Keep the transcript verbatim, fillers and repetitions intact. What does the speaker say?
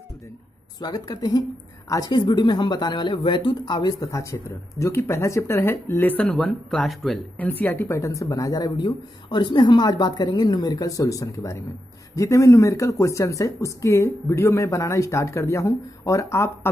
Student स्वागत करते हैं। आज के इस वीडियो में हम बताने वाले वैद्युत आवेश तथा क्षेत्र, जो कि पहला चैप्टर है lesson one class twelve N C E R T pattern से बनाया जा रहा है वीडियो। और इसमें हम आज बात करेंगे न्यूमेरिकल सॉल्यूशन के बारे में। जितने भी न्यूमेरिकल क्वेश्चन है उसके वीडियो में बनाना स्टार्ट कर दिया हूं और आप।